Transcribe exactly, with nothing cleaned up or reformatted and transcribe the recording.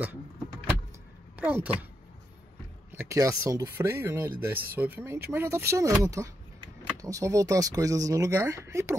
Pronto, ó. Aqui é a ação do freio, né? Ele desce suavemente, mas já tá funcionando, tá? Então só voltar as coisas no lugar e pronto.